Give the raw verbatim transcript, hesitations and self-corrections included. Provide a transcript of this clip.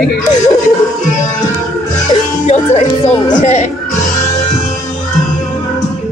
You're doing so wet.